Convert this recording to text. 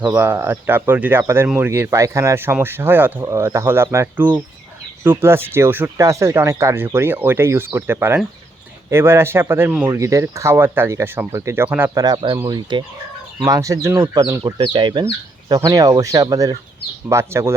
অথবা তারপর যদি আপনাদের মুরগির পায়খানার সমস্যা হয়, তাহলে আপনার 2+ যে ওষুধটা আছে ওইটা অনেক কার্যকরী, ওইটা ইউজ করতে পারেন। এবার আসে আপনাদের মুরগিদের খাওয়ার তালিকা সম্পর্কে। যখন আপনারা আপনাদের মুরগিকে মাংসের জন্য উৎপাদন করতে চাইবেন, তখনই অবশ্যই আপনাদের বাচ্চাগুলো।